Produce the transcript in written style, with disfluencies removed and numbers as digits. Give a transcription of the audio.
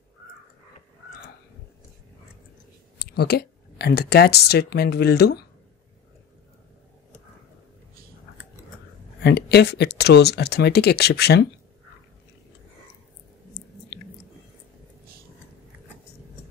Okay, and the catch statement will do. And if it throws arithmetic exception,